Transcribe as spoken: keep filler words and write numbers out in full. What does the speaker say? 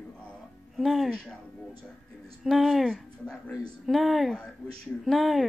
No. No. For that reason, No. I wish you No.